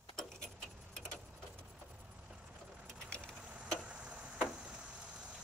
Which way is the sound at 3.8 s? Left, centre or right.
Centre.